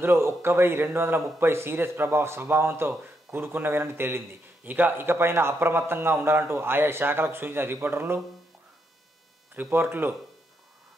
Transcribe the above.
అందులో 1230 సీరియస్ స్వభావంతో కూడుకున్నవేనని తేలింది. ఇకపైన అప్రమత్తంగా ఉండాలంటూ ఆయా శాఖలకు సూచించిన రిపోర్టులు.